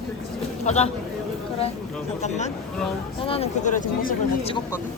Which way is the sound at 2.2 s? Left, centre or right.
Left.